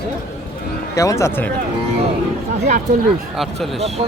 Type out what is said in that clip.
কেমন চাচ্ছেন এটা? 48। 48।